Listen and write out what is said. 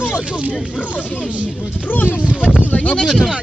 Розуму, розуму, розуму хватило, не начинать.